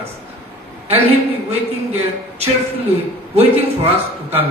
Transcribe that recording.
And He'll be waiting there cheerfully, waiting for us to come.